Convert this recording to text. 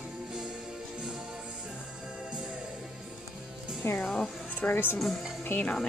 Here, I'll throw some paint on there.